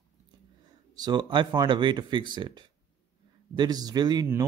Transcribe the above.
So I found a way to fix it. There is really no